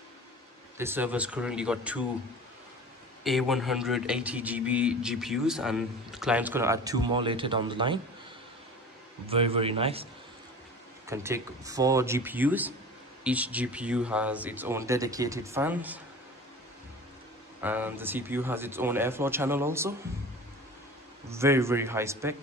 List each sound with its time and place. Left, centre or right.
0.7 s a man's voice: centre
3.3 s a man's voice: centre
9.3 s speech: centre
11.1 s a man's voice: centre
17.6 s speech: centre
21.3 s speech: centre